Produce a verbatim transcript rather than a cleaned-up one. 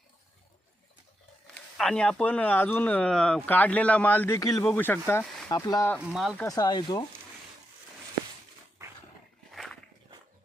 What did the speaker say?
आणि आपण अजून अ, काढलेला माल देखील बघू शकता, आपला माल कसा आहे तो.